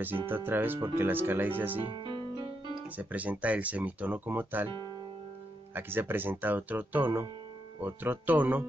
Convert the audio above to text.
Presenta otra vez porque la escala dice así. Se presenta el semitono como tal. Aquí se presenta otro tono, otro tono.